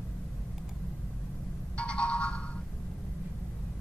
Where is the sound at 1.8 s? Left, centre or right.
Left.